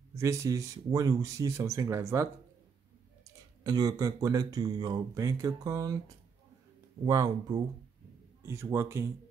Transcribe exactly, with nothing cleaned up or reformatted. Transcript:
This is when you see something like that, and you can connect to your bank account. Wow, bro, it's working.